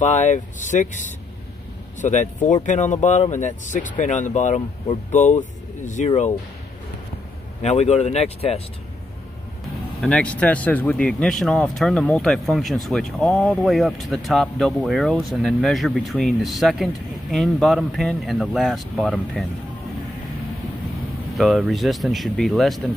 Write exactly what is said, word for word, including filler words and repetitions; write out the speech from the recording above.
Five, six. So that four pin on the bottom and that six pin on the bottom were both zero. Now we go to the next test. The next test says with the ignition off, turn the multifunction switch all the way up to the top double arrows and then measure between the second in bottom pin and the last bottom pin. The resistance should be less than